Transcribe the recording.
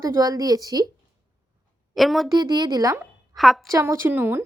জল দিয়েছি। এর মধ্যে দিয়ে দিলাম হাফ চামচ নুন।